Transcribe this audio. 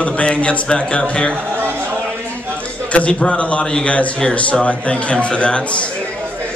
The band gets back up here, because he brought a lot of you guys here, so I thank him for that.